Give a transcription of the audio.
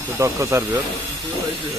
দক্ষ সার্ভেয়র।